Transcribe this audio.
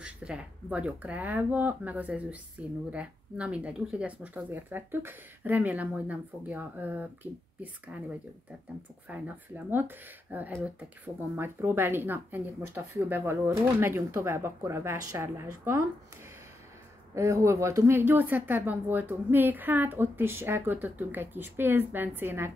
Vagyok ráállva, meg az ezüst színűre. Na mindegy, úgyhogy ezt most azért vettük. Remélem, hogy nem fogja kipiszkálni, vagy tehát nem fog fájni a fülem ott. Előtte ki fogom majd próbálni. Na, ennyit most a fülbevalóról. Megyünk tovább akkor a vásárlásba. Hol voltunk még? Gyógyszertárban voltunk még, hát ott is elköltöttünk egy kis pénzt Bencének.